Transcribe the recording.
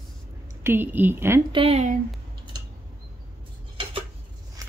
TEN 10.